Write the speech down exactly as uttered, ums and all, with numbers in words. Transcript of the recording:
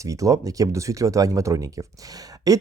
Світло, яке буде освітлювати аніматроніків. І